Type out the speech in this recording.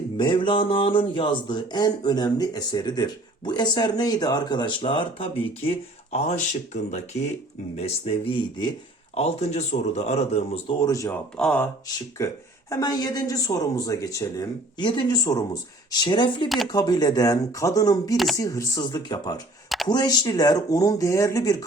Mevlana'nın yazdığı en önemli eseridir. Bu eser neydi arkadaşlar? Tabii ki A şıkkındaki Mesnevi'ydi. 6. soruda aradığımız doğru cevap A şıkkı. Hemen 7. sorumuza geçelim. 7. sorumuz. Şerefli bir kabileden kadının birisi hırsızlık yapar. Kureyşliler onun değerli bir